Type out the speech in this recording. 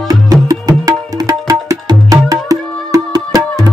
(no speech)